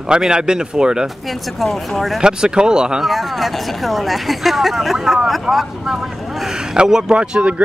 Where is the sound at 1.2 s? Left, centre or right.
Centre.